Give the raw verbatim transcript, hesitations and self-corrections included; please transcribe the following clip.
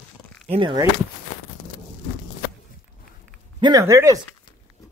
Meow meow, ready? Meow meow, there it is.